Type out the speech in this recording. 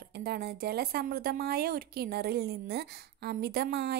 എന്താണ്? ജലസമൃദ്ധമായ ഒരു കിണറിൽ നിന്ന് അമിതമായ